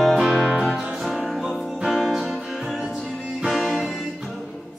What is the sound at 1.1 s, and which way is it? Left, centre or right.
Music, centre.